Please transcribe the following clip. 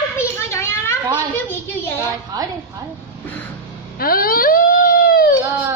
Bây giờ con chọn nhau lắm. Rồi. Chứ gì chưa về. Rồi thổi đi, thổi đi. Ừ.